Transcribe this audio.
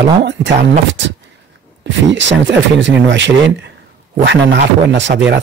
نتاع النفط في سنة 2022، وحنا نعرفوا أن الصادرات.